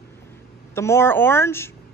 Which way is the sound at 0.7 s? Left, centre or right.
Centre.